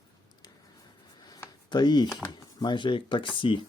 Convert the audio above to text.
Таїхі, майже як таксі.